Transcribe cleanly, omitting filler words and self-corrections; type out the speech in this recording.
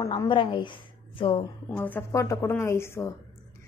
நம்புகிறேன் guys. So உங்கள் சப்போர்ட்டை கொடுங்க கைஸ். ஸோ.